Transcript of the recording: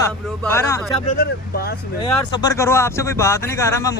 12। अच्छा ब्रदर बात सुनो। यार सब्र करो, आपसे कोई बात नहीं कर रहा मैं।